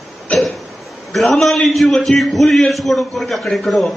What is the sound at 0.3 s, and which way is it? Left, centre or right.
Cough, left.